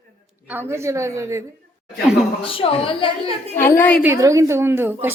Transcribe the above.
ಅವಂಗ ಚಲೋ ಅನ್ಸತೈತಿ. ಅಲ್ಲ, ಇದು ಇದ್ರೊಳಗಿನ ತಗೊಂಡು.